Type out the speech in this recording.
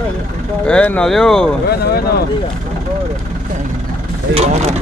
Bueno, adiós. Bueno, bueno.